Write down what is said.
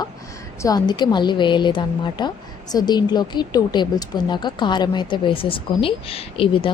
So అందుకే మళ్ళీ వేయలేదన్నమాట. So దీంట్లోకి 2 టేబుల్ స్పూన్ దాకా కారం అయితే వేసేసుకొని ఈ విధంగా.